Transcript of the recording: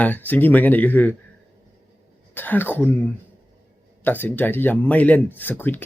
สิ่งที่เหมือนกันอีกก็คือ ถ้าคุณ ตัดสินใจที่จะไม่เล่น Squid